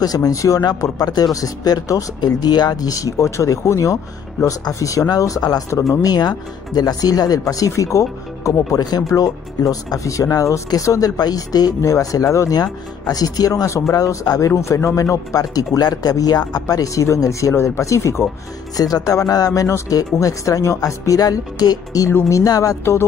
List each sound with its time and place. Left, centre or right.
0.0 s speech: left
6.8 s speech: left
8.7 s speech: left
13.7 s speech: left
14.6 s a man's voice: left
15.3 s speech: left
18.8 s speech: left
22.3 s speech: left